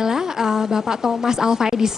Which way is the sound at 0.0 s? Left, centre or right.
Centre.